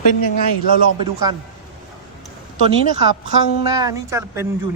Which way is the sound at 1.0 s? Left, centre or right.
Centre.